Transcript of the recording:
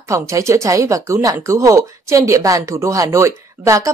Phòng cháy chữa cháy và cứu nạn cứu hộ trên địa bàn thủ đô Hà Nội và các.